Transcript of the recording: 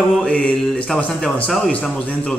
Está bastante avanzado y estamos dentro.